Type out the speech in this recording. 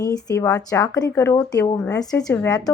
સેવા ચાકરી કરો તેવો મેસેજ વહેતો.